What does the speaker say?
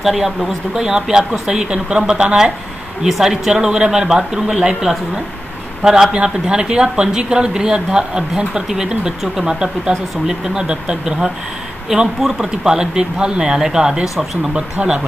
जानकारी आप लोगों से दूंगा। यहाँ पे आपको सही एक अनुक्रम बताना है, ये सारी चरण वगैरह मैं बात करूंगा लाइव क्लासेस में, पर आप यहाँ पे ध्यान रखिएगा। पंजीकरण, गृह अध्ययन प्रतिवेदन, बच्चों के माता पिता से सम्मिलित करना, दत्तक ग्रह एवं पूर्व प्रतिपालक देखभाल, न्यायालय का आदेश, option number third आपका।